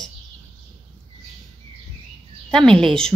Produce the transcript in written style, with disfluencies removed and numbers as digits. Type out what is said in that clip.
Θα μιλήσουμε.